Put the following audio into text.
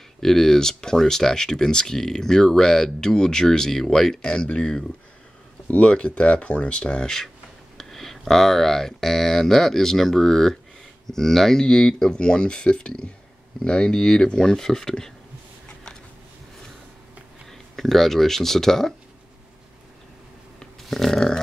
It is Pornostache Dubinsky. Mirror red, dual jersey, white and blue. Look at that Pornostache. All right, and that is number 98 of 150. 98 of 150. Congratulations to Todd. All